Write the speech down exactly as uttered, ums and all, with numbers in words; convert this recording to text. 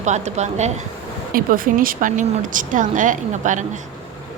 பார்த்துப்பாங்க. இப்போ ஃபினிஷ் பண்ணி முடிச்சிட்டாங்க. இங்கே பாருங்கள்.